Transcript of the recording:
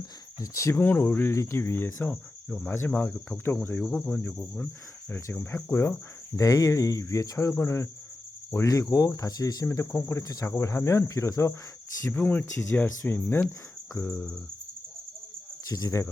지붕을 올리기 위해서 요 마지막 그 벽돌 공사 요 부분을 지금 했고요. 내일 이 위에 철근을 올리고 다시 시멘트 콘크리트 작업을 하면 비로소 지붕을 지지할 수 있는 그 지지대가.